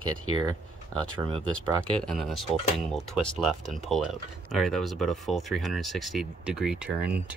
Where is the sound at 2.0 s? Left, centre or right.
Centre.